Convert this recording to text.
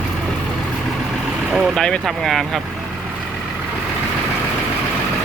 โอ้ไดไม่ทำงานครับ